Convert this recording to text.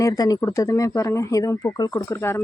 தண்ணி கொடுத்ததுமே பாருங்கள், இதுவும் பூக்கள் கொடுக்குறக்கு.